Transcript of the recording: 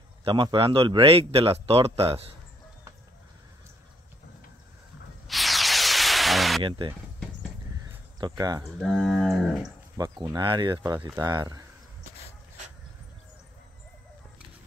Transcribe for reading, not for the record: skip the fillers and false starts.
Estamos esperando el break de las tortas. Vamos, mi gente. Toca vacunar y desparasitar.